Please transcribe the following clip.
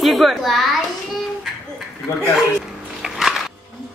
Егор. Егор.